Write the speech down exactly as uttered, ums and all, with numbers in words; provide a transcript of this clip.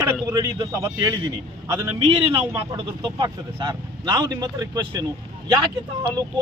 Ready ಇದ್ದಂತ ಅವತ್ತು ಹೇಳಿದ್ದೀನಿ. ಅದನ್ನ ಮೀರಿ ನಾವು ಮಾತಾಡೋದ್ರ ತಪ್ಪಾಗ್ತದೆ ಸರ್. ನಾವು ನಿಮ್ಮ ಹತ್ರ ರಿಕ್ವೆಸ್ಟ್ ಏನು, ಯಾಕೆ ತಾಲೂಕು?